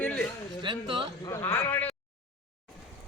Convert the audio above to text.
Strength.